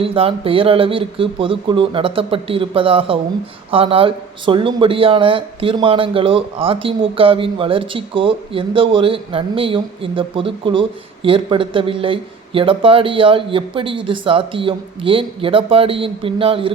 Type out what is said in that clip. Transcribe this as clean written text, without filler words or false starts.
தான் பெயரளவிற்கு பொதுக்குழு நடத்தப்பட்டிருப்பதாகவும், ஆனால் சொல்லும்படியான தீர்மானங்களோ, அதிமுகவின் வளர்ச்சிக்கோ எந்த ஒரு நன்மையும் இந்த பொதுக்குழு ஏற்படுத்தவில்லை. எடப்பாடியால் எப்படி இது சாத்தியம்? ஏன் எடப்பாடியின் பின்னால்.